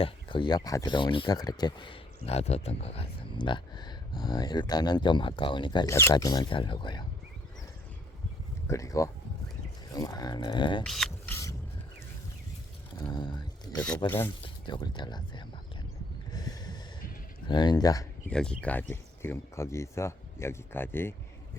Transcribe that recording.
거기가 바드러우니까 그렇게 놔뒀던 것 같습니다. 일단은 좀 아까우니까 여기까지만 자르고요. 그리고 지금 안에 이거보단 뒤쪽을 잘랐어야 맞겠네. 그럼 이제 여기까지, 지금 거기서 여기까지.